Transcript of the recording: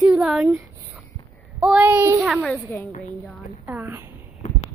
Too long. Oi. The camera's getting rained on.